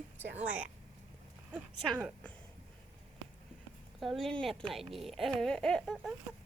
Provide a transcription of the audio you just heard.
เสียงอะไรอ่ะ ช่างเถอะ เราเล่นแบบไหนดี เออเออเออเออ